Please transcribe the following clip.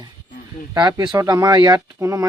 তাৰপিছত আমাৰ ইয়াত কোনো।